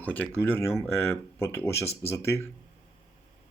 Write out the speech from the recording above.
Хоча кюлер в ньому ось зараз затих.